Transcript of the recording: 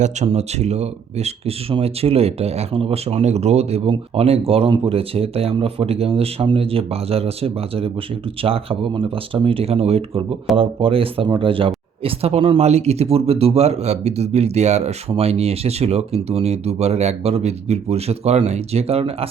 মেঘাচ্ছন্ন ছিল, বেশ কিছু সময় ছিল এটা। এখন অবশ্য অনেক রোদ এবং অনেক গরম পড়েছে, তাই আমরা ফটিকগঞ্জের সামনে যে বাজার আছে বাজারে বসে একটু চা খাবো, মানে 5টা মিনিট এখানে ওয়েট করব, করার পরে স্থাপনাটায় যাব। স্থাপনার মালিক ইতিপূর্বে দুবার বিদ্যুৎ বিল দেওয়ার সময় নিয়ে এসেছিল, কিন্তু উনি দুবারের একবারও বিদ্যুৎ বিল পরিশোধ করে নাই, যে কারণে।